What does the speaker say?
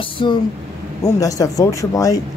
Awesome. Boom, that's that Viltrumite.